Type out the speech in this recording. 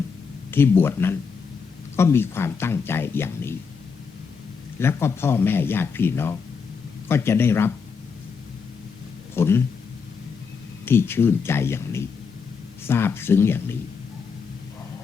ที่บวชนั้น ก็มีความตั้งใจอย่างนี้ แล้วก็พ่อแม่ญาติพี่น้อง ก็จะได้รับ ผล ที่ชื่นใจอย่างนี้ ซาบซึ้งอย่างนี้